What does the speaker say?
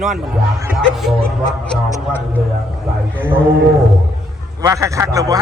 นอนบ่ อยากสร้างโบสถ์วัดหนองวัดเหลืองใส่ตู้ ว่าคักๆแล้วบ่